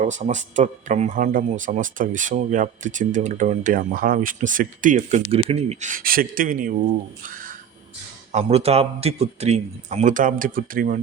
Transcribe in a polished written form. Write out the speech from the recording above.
సమస్త బ్రహ్మాండము, సమస్త విశ్వము వ్యాప్తి చెంది ఉన్నటువంటి ఆ మహావిష్ణు శక్తి యొక్క గృహిణి శక్తివి నీవు. అమృతాబ్ది పుత్రి, అమృతాబ్ది పుత్రి.